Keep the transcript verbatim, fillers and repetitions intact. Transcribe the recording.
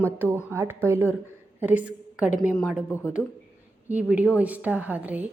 ಮತ್ತು heart failure risk ಕಡಿಮೆ ಮಾಡಬಹುದು. ಈ ವಿಡಿಯೋ ಇಷ್ಟ ಆದರೆ.